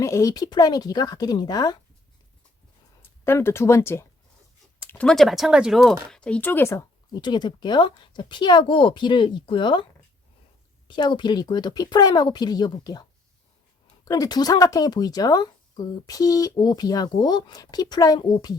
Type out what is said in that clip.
AP''의 길이가 같게 됩니다. 그 다음에 또 두 번째 마찬가지로 자, 이쪽에서 해볼게요. 자, P하고 B를 잇고요. P하고 B를 잇고요. 또 P'하고 B를 이어볼게요. 그럼 이제 두 삼각형이 보이죠? 그 POB하고 P'OB.